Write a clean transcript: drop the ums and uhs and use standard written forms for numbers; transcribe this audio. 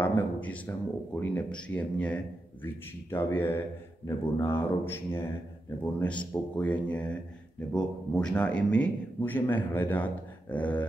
Vůči svému okolí nepříjemně, vyčítavě, nebo náročně, nebo nespokojeně, nebo možná i my můžeme hledat.